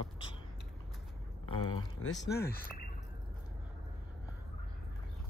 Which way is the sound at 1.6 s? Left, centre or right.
Centre.